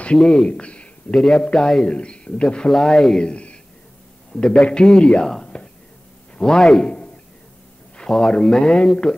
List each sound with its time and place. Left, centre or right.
0.2 s speech: centre
0.5 s a man's voice: left
1.1 s speech: centre
1.9 s speech: left
2.7 s speech: centre
3.2 s speech: left
5.5 s whispering: left
6.3 s a man's voice: centre
8.1 s speech: centre